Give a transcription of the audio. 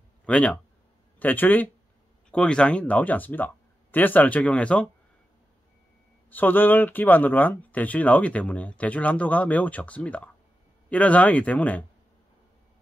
왜냐? 대출이 9억 이상이 나오지 않습니다. DSR 적용해서 소득을 기반으로 한 대출이 나오기 때문에 대출 한도가 매우 적습니다. 이런 상황이기 때문에.